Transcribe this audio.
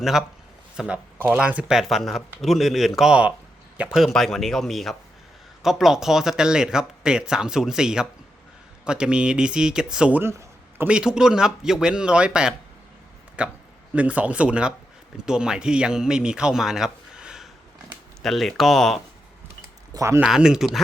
นะครับสำหรับคอล่าง 18 ฟันนะครับ รุ่นอื่นๆก็จะเพิ่มไปกว่านี้ก็มีครับ ก็ปลอกคอสแตนเลสครับเกรด 304 ครับ ก็จะมี DC 70 ก็มีทุกรุ่นครับ ยกเว้น 108 กับ 120 นะครับ เป็นตัวใหม่ที่ยังไม่มีเข้ามานะครับสแตนเลสก็ความหนา 1.5